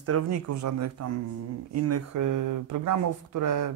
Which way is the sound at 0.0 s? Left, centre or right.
Right.